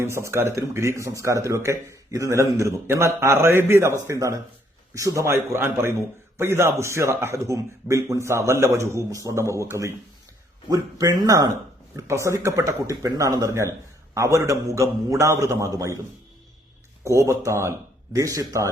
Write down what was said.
സംസ്കാരത്തിലും ഗ്രീക്ക് സംസ്കാരത്തിലുമൊക്കെ ഇത് നിലനിന്നിരുന്നു. എന്നാൽ അറേബ്യയിലെ അവസ്ഥ എന്താണ്? വിശുദ്ധമായ ഖുർആൻ പറയുന്നു, ഫൈദാ ബുശ്ശിറ അഹദുഹും ബിൽ ഉൻസാ ളല്ല വജ്ഹുഹു മുസ്വദ്ദൻ വഹുവ കദീം. ഒരു പെണ്ണാണ്, ഒരു പ്രസവിക്കപ്പെട്ട കുട്ടി പെണ്ണാണെന്നറിഞ്ഞാൽ അവരുടെ മുഖം മൂടാവൃതമാകുമായിരുന്നു, കോപത്താൽ, ദേഷ്യത്താൽ.